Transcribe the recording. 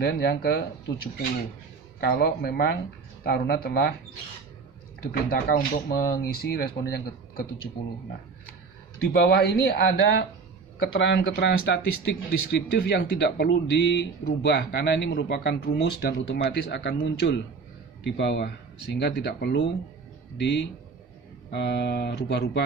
Yang ke-70 kalau memang taruna telah diperintahkan untuk mengisi responden yang ke-70. Nah, di bawah ini ada keterangan-keterangan statistik deskriptif yang tidak perlu dirubah karena ini merupakan rumus dan otomatis akan muncul di bawah, sehingga tidak perlu dirubah-rubah.